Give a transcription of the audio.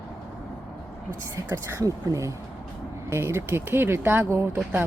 꽃이 색깔이 참 이쁘네. 네, 이렇게 케일을 따고 또 따고.